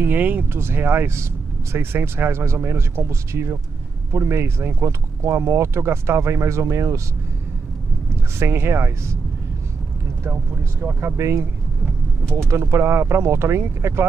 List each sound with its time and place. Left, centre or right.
0.0 s speech: right
0.5 s speech: right
8.4 s speech: right
10.3 s speech: right
11.1 s speech: right